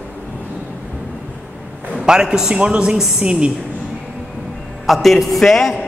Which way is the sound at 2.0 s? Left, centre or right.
Centre.